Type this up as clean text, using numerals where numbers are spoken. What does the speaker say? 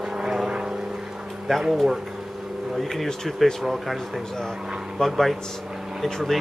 That will work. You know, you can use toothpaste for all kinds of things. Bug bites, itch relief.